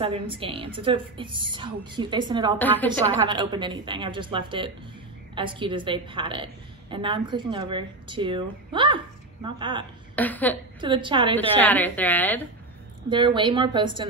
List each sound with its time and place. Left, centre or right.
0.0 s a woman's voice: centre
2.6 s a woman's voice: centre
2.9 s a woman's voice: centre
10.1 s a woman's voice: centre
10.8 s a woman's voice: centre
11.3 s a woman's voice: centre
13.1 s a woman's voice: centre